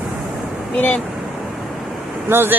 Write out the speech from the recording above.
Miren, nos